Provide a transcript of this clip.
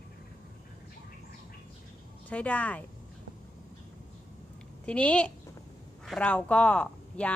ใช้ได้ ทีนี้ เราก็ย้